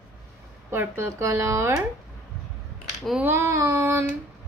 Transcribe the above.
Purple color 1.